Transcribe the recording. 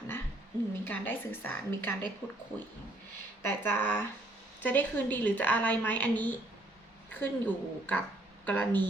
นะมีการได้สื่อสาร มีการได้พูดคุย แต่จะได้คืนดีหรือจะอะไรไหมอันนี้ ขึ้นอยู่กับกรณี